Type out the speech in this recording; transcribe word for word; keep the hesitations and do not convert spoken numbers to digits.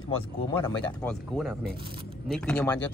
ថ្មសកួរមកដើម្បីដាក់ថ្មសកួរអ្នកគ្នានេះគឺខ្ញុំបានយក។